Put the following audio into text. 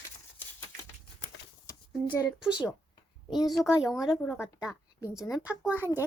문제를 푸시오. 민수가 영화를 보러 갔다. 민수는 팝콘 한 개.